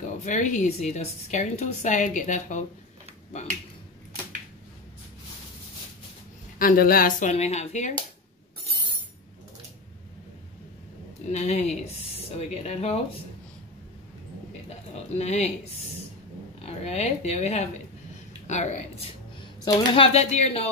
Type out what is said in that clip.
Go very easy. Just carry to the side, get that out. Bam. And the last one we have here. Nice. So we get that out. Get that out. Nice. All right, there we have it. All right. So we have that there now.